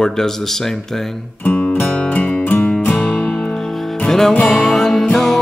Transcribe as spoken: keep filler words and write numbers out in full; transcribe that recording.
Does the same thing. And I want no.